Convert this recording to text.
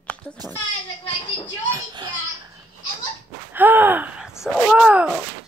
This one. Ah, so loud.